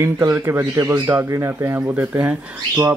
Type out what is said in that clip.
Green colour के vegetables dark green आते हैं वो देते हैं। तो आप।